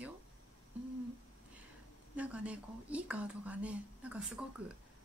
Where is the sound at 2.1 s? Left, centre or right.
Centre.